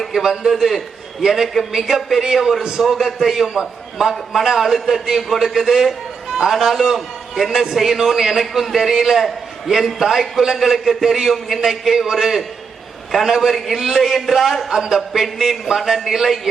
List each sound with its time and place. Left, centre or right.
0.1 s a man's voice: centre
6.6 s a man's voice: centre